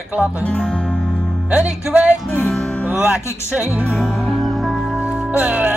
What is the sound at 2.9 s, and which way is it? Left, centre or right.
Speech, centre.